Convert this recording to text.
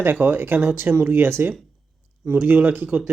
দেখো এখানে হচ্ছে মুরগি আছে, মুরগিগুলো কি করতে।